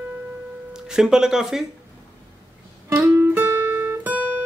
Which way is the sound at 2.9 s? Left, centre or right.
Right.